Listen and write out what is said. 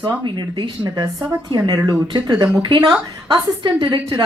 ಸ್ವಾಮಿ ನಿರ್ದೇಶನದ ಸವತಿಯ ನೆರಳು ಚಿತ್ರದ ಮುಖೇನ ಅಸಿಸ್ಟೆಂಟ್ ಡೈರೆಕ್ಟರ್.